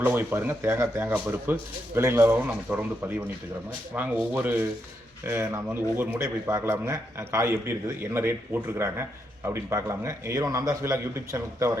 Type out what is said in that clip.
உள்ளே போய் பாருங்கள். தேங்காய் பருப்பு விலை நிலவரம் நம்ம தொடர்ந்து பதிவு பண்ணிட்டு இருக்கிறோங்க. வாங்க, நம்ம வந்து ஒவ்வொரு மூட்டையை போய் பார்க்கலாமுங்க. காய் எப்படி இருக்குது, என்ன ரேட் போட்டிருக்கிறாங்க அப்படின்னு பார்க்கலாமுங்க. ஈரோடு நந்தாஸ் விலாக் யூடியூப் சேனலுக்கு தான்.